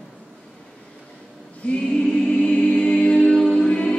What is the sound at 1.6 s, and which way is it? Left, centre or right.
Choir, left.